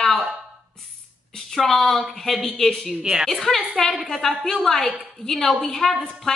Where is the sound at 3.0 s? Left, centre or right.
Centre.